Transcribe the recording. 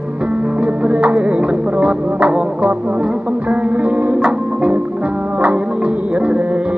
ពីព្រេងមិនព្រាត់បងកត់សំដី ផ្កាយរាត្រី។